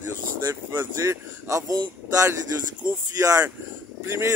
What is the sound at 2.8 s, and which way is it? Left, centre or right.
Speech, right.